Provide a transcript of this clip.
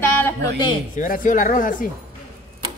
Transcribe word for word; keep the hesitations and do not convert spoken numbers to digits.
La exploté. Si hubiera sido la roja, sí.